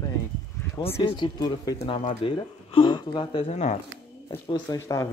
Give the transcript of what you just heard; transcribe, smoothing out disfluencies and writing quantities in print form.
Tem quanto escultura feita na madeira, quanto os artesanatos. A exposição está